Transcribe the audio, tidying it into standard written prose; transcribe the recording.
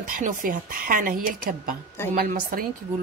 نطحنوا فيها الطحانه هي الكبه، هما المصريين كيقولوا.